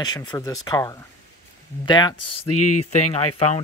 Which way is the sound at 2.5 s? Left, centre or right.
Left.